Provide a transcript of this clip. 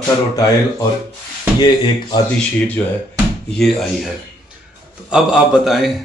पत्थर और टाइल और ये एक आधी शीट जो है ये आई है। तो अब आप बताएं।